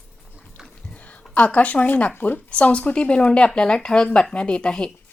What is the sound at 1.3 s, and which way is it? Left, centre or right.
Speech, left.